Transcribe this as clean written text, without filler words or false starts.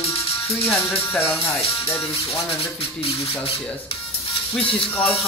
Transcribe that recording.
300 Fahrenheit, that is 150 degrees Celsius, which is called.